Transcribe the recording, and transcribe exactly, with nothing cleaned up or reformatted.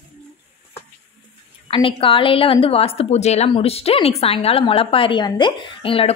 அன்னைக்கு காலையில் வந்து வாஸ்து பூஜையெல்லாம் முடிச்சுட்டு அன்றைக்கி சாயங்காலம் முளைப்பாரி வந்து எங்களோட.